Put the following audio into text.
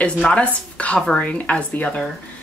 Is not as covering as the other.